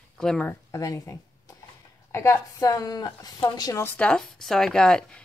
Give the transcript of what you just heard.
glimmer of anything. I got some functional stuff. So I got